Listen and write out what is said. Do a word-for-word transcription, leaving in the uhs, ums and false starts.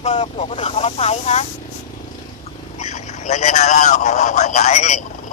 เบอร์ผัวคนอื่นเขามาใช้ฮะ ไม่ใช่หน้าด้านของผมมาใช้